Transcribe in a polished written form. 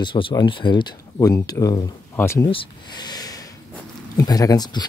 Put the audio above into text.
Was so anfällt und Haselnuss. Und bei der ganzen